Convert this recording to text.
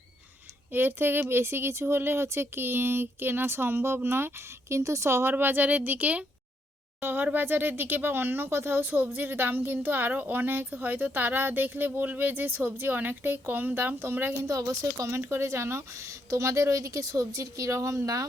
এর থেকে বেশি কিছু হলে হচ্ছে কি কেনা সম্ভব নয়। কিন্তু শহর বাজারের দিকে বা অন্য কোথাও সবজির দাম কিন্তু আরও অনেক। হয়তো তারা দেখলে বলবে যে সবজি অনেকটাই কম দাম। তোমরা কিন্তু অবশ্যই কমেন্ট করে জানাও তোমাদের ওইদিকে সবজির কীরকম দাম।